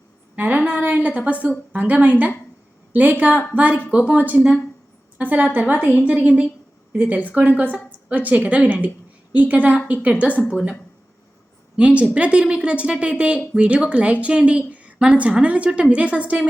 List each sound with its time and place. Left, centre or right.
0.3 s a sound: right
1.7 s a woman's voice: right
11.8 s a woman's voice: centre